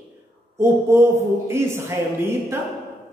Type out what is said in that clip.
O povo israelita.